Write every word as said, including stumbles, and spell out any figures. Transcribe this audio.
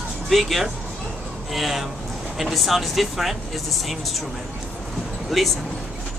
Bigger, um, and the sound is different. It's the same instrument. Listen.